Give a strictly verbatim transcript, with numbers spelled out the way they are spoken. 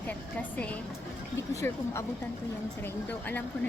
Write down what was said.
Kasi hindi ko sure kung maabutan ko yung train. Though alam ko na.